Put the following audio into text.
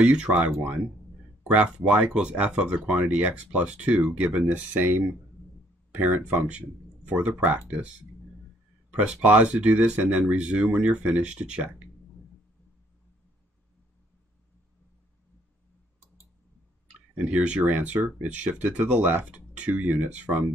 You try one. Graph y equals f of the quantity x plus 2 given this same parent function for the practice. Press pause to do this and then resume when you're finished to check. And here's your answer. It's shifted to the left 2 units from